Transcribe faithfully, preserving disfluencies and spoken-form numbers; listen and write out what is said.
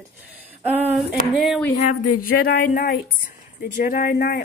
Um, and then we have the Jedi Knight. The Jedi Knight.